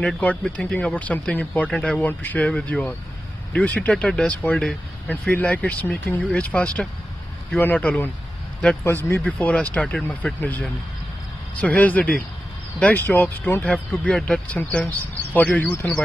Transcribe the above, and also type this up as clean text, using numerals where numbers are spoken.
It got me thinking about something important I want to share with you all. Do you sit at a desk all day and feel like it's making you age faster? You are not alone. That was me before I started my fitness journey. So here's the deal. Desk jobs don't have to be a death sentence for your youth and